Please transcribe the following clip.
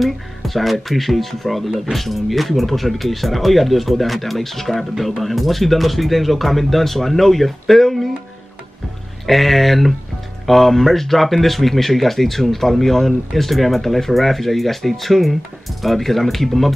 Me? So I appreciate you for all the love you're showing me. If you want to post notification shout out, all you gotta do is go down, hit that like, subscribe, and bell button. Once you've done those three things, go comment done so I know you feel me. And merch dropping this week. Make sure you guys stay tuned. Follow me on Instagram at The Life of Raffy so you guys stay tuned because I'm gonna keep them.